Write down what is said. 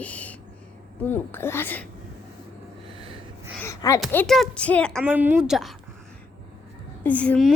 Blue colour. আর এটা হচ্ছে আমার মোজা।